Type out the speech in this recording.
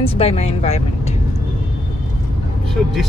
By my environment. So this